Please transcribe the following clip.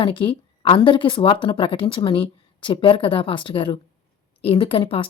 అందరికీ సువార్తను ప్రకటించమని చెప్పారు కదా పాస్టర్ గారు. ఎందుకని పాస్టర్?